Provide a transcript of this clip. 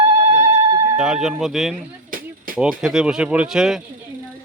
তার জন্মদিন, ও খেতে বসে পড়েছে।